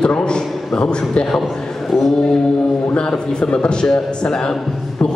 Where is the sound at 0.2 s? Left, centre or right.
Left.